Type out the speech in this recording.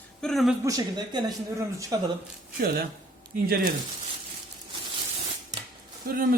Ürünümüz bu şekilde. Gelin şimdi ürünümüzü çıkartalım. Şöyle inceleyelim. Ürünümüz